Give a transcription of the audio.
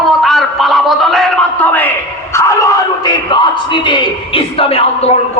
ক্ষমতার পালাবদলের মাধ্যমে হালুয়া রুটির রাজনীতি ইসলামী আন্দোলন।